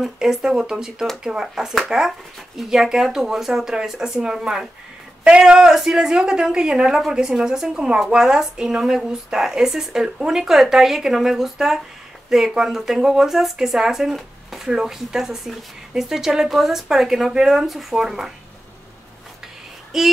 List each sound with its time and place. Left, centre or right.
0.0 s speech: centre
19.9 s female singing: centre